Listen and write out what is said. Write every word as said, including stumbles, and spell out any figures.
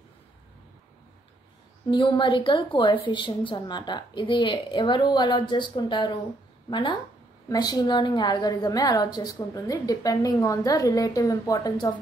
Numerical coefficients అనమాట. ఇది ఎవరు అలాట్ చేసుకుంటారు? మన మెషిన్ లెర్నింగ్ ఆల్గరిథమే అలాట్ చేసుకుంటుంది, depending on the relative importance of.